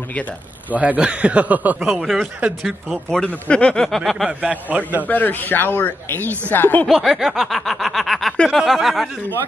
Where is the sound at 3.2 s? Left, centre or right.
Left.